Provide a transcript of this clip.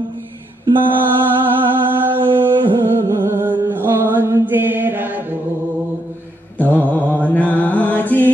마음은 언제라도 떠나지.